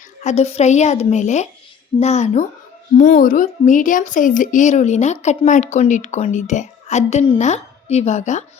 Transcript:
ಅದು ಫ್ರೈ ಆದಮೇಲೆ ನಾನು 3 ಮೀಡಿಯಮ್ ಸೈಜ್ ಈರುಳ್ಳಿನ ಕಟ್ ಮಾಡ್ಕೊಂಡು ಇಟ್ಕೊಂಡಿದ್ದೆ. ಅದನ್ನು ಇವಾಗ.